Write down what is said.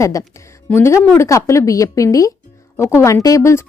ముందుగా 3 కప్పులు బియ్యపిండి, ఒక 1 టేబుల్